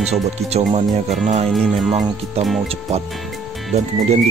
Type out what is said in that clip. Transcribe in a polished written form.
Sobat Kicau Mania, karena ini memang kita mau cepat. Dan kemudian di